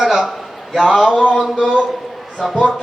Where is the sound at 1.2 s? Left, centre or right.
Right.